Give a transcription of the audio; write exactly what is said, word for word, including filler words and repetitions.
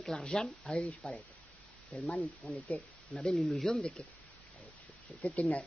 L'argent avait disparu. Tellement on était, on avait l'illusion de que c'était une.